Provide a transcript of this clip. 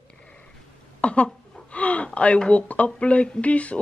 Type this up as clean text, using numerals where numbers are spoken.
I woke up like this.